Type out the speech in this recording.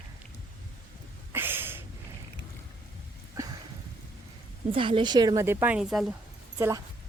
झालं शेडमध्ये पाणी चालू. चला.